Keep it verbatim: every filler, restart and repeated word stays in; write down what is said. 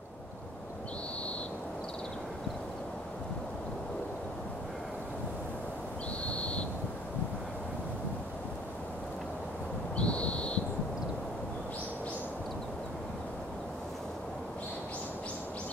(no speech)